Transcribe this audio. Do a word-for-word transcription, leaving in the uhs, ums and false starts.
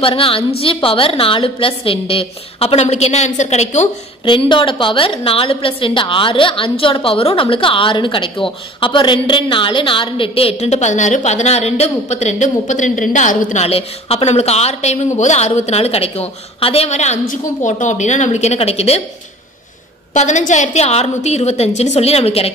பாருங்க, அஞ்சு பவர் நாலு பிளஸ் ரெண்டு. அப்ப நம்மளுக்கு என்ன ஆன்சர் கிடைக்கும்? ரெண்டோட பவர் நாலு பிளஸ் ரெண்டு ஆறு, அஞ்சோட பவரும் நம்மளுக்கு ஆறுன்னு கிடைக்கும். அப்போ ரெண்டு ரெண்டு நாலு, நாலு ரெண்டு எட்டு, எட்டு ரெண்டு பதினாறு, பதினாறு ரெண்டு முப்பத்தி ரெண்டு, முப்பத்தி ரெண்டு ரெண்டு அறுபத்தி நாலு. அப்ப நம்மளுக்கு ஆறு டைமுங்கும் போது அறுபத்தி நாலு கிடைக்கும். அதே மாதிரி அஞ்சுக்கும் போட்டோம் அப்படின்னா நம்மளுக்கு என்ன கிடைக்குது? பதினஞ்சாயிரத்தி அறுநூத்தி இருபத்தஞ்சுன்னு சொல்லி நம்மளுக்கு கிடைக்கும்.